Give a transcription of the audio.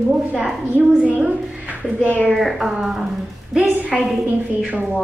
Remove that using their this hydrating facial wash.